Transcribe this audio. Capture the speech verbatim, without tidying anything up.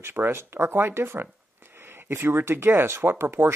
Expressed are quite different. If you were to guess what proportion